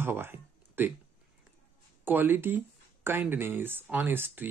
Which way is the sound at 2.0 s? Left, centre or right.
Centre.